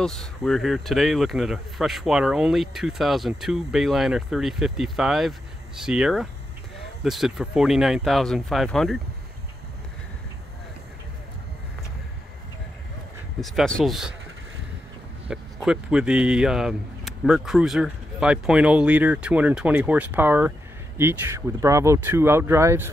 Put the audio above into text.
We're here today looking at a freshwater only 2002 Bayliner 3055 Sierra, listed for $49,500. This vessel's equipped with the Mercruiser 5.0 liter, 220 horsepower each with Bravo 2 outdrives.